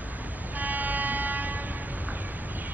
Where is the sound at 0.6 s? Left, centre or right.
Right.